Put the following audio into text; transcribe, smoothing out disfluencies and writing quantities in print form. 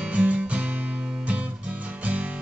(no speech)